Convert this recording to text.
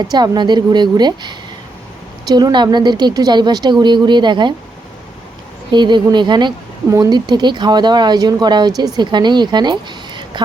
আপনাদের ঘুরে ঘুরে। চলুন আপনাদেরকে একটু চারিপাশটা ঘুরিয়ে ঘুরিয়ে দেখায়। এই দেখুন, এখানে মন্দির থেকেই খাওয়া দাওয়ার আয়োজন করা হয়েছে, সেখানেই এখানে।